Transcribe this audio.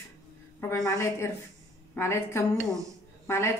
ربع معلقه قرفه، معلقه كمون، معلقه.